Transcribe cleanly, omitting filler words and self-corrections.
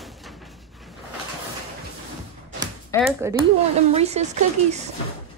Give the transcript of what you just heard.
Erica, do you want them Reese's cookies?